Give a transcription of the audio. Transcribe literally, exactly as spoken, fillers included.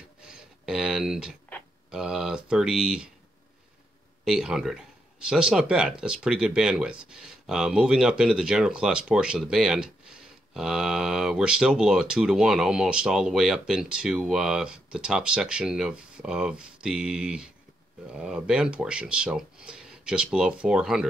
and uh, thirty-eight hundred. So that's not bad. That's pretty good bandwidth. Uh, moving up into the general class portion of the band, uh, we're still below a two to one, almost all the way up into uh, the top section of, of the uh, band portion. So just below four hundred.